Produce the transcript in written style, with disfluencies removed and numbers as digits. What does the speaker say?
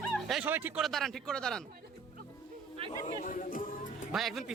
এই সবাই ঠিক করে দাঁড়ান, ঠিক করে দাঁড়ান। ভাই একজন।